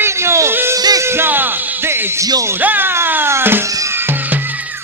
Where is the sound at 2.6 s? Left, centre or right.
Right.